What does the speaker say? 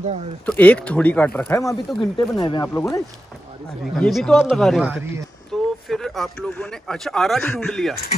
तो एक थोड़ी काट रखा है, वहाँ भी तो गिलटे बनाए हुए हैं आप लोगों ने, ये भी तो आप लगा रहे हो। तो फिर आप लोगों ने अच्छा आरा भी ढूंढ लिया।